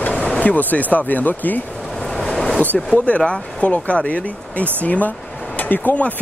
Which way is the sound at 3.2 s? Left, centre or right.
Left.